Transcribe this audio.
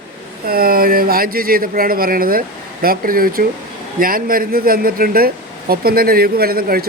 Angio ചെയ്തപ്പോഴാണ് പറയണത്, doctor ചോദിച്ചു, ഞാൻ മരുന്ന് തന്നിട്ടുണ്ട്, ഒപ്പം തന്നെ രഘു വല്ലതും കഴിച്ചു.